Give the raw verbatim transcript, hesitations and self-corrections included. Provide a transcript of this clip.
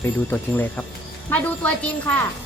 ไปดูตัวจริงเลยครับ มาดูตัวจริงค่ะ